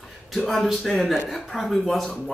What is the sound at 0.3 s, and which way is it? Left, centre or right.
Speech, centre.